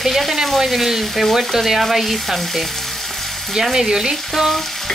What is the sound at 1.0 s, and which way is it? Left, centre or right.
Frying, centre.